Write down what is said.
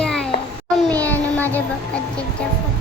आहे. मी आणि माझ्या बाप्पाचे.